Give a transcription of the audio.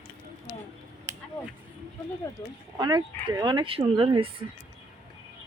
অনেক অনেক সুন্দর হয়েছে।